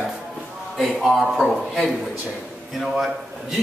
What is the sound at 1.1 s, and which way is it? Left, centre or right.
A man's voice, centre.